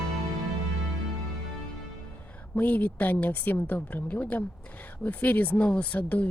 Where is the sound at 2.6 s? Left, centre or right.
Left.